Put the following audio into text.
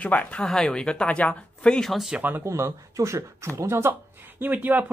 之外，它还有一个大家非常喜欢的功能，就是主动降噪。因为 DY。